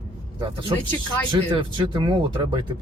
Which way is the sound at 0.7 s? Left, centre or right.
Right.